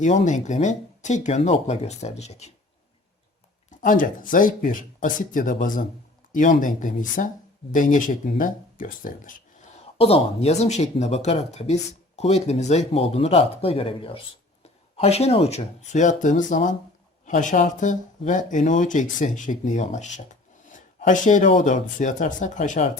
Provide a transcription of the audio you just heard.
İyon denklemi tek yönlü okla gösterilecek. Ancak zayıf bir asit ya da bazın iyon denklemi ise denge şeklinde gösterilir. O zaman yazım şeklinde bakarak da biz kuvvetli mi zayıf mı olduğunu rahatlıkla görebiliyoruz. HNO3'ü suya attığımız zaman H artı ve NO3 eksi şeklinde iyonlaşacak. HClO4'ü suya atarsak H artı.